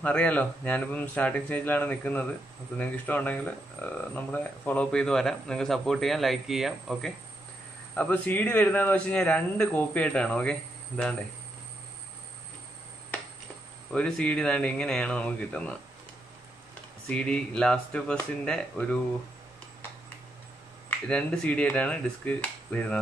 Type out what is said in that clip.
അറിയാലോ, ഞാനിപ്പം സ്റ്റാർട്ടിങ് സ്റ്റേജിലാണ് നിൽക്കുന്നത്. അപ്പോൾ നിങ്ങൾക്ക് ഇഷ്ടമുണ്ടെങ്കിൽ നമ്മളെ ഫോളോ അപ്പ് ചെയ്ത് വരാം, നിങ്ങൾക്ക് സപ്പോർട്ട് ചെയ്യാം, ലൈക്ക് ചെയ്യാം. ഓക്കെ, അപ്പോൾ CD വരുന്നതെന്ന് വെച്ച് കഴിഞ്ഞാൽ രണ്ട് കോപ്പി ആയിട്ടാണ്. ഓക്കെ, ഇതാണ്ടേ ഒരു CD ഇതാണ്ട് ഇങ്ങനെയാണ് നമുക്ക് കിട്ടുന്നത്. CD last of അസിന്റെ ഒരു രണ്ട് CD ആയിട്ടാണ് ഡിസ്ക് വരുന്നത്.